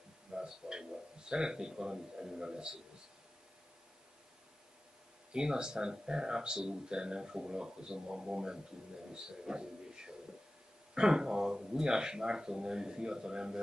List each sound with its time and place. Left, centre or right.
0.3 s a sound: centre
1.3 s speech: centre
5.3 s speech: right